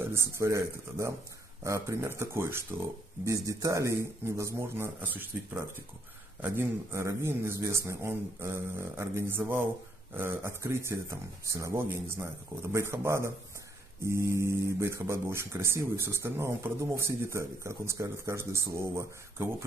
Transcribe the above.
Олицетворяет это, да? А пример такой, что без деталей невозможно осуществить практику. Один раввин известный, он организовал открытие там, синагоги, я не знаю, какого-то Бейт-Хабада, и Бейт-Хабад был очень красивый и все остальное. Он продумал все детали, как он скажет каждое слово, кого